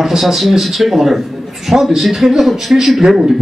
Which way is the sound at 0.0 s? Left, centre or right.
Centre.